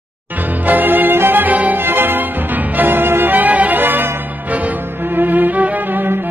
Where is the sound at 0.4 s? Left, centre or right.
Right.